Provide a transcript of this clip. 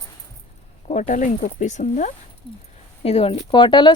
కోటాలో ఇంకొక పీస్ ఉందా? ఇదిగోండి, కోటాలో.